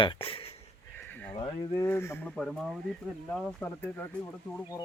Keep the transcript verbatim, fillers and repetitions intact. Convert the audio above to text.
അതായത് നമ്മൾ പരമാവധി ഇപ്പൊ എല്ലാ സ്ഥലത്തേക്കാട്ടി ഇവിടെ ചൂട് കുറവ്.